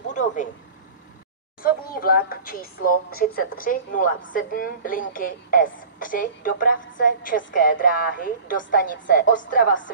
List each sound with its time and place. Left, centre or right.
0.1 s speech: left
1.6 s a woman's voice: left